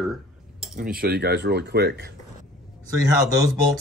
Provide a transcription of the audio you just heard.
Let me show you guys really quick. See how those bolts